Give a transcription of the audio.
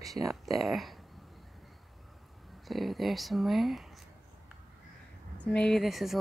Up there. Over there somewhere. So maybe this is a